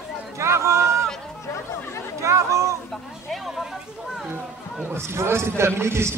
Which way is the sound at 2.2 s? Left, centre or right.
Right.